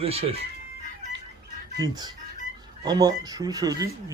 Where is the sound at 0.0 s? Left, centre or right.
Centre.